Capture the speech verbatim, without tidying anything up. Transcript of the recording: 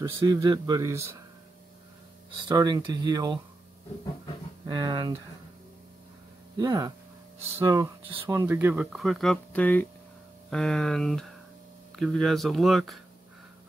Received it, but he's starting to heal, and yeah, so just wanted to give a quick update and give you guys a look.